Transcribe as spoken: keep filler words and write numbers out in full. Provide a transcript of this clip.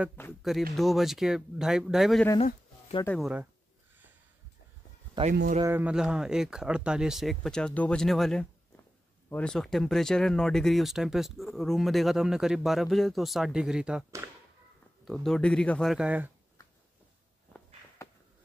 करीब दो बज के ढाई ढाई बज रहे हैं ना, क्या टाइम हो रहा है? टाइम हो रहा है मतलब हाँ एक अड़तालीस, एक पचास, दो बजने वाले हैं। और इस वक्त टेम्परेचर है नौ डिग्री। उस टाइम पे रूम में देखा था हमने करीब बारह बजे तो सात डिग्री था, तो दो डिग्री का फ़र्क आया।